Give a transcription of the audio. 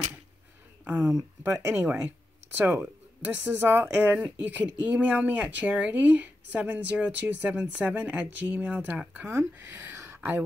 But anyway, so this is all in. You can email me at charity70277@gmail.com. I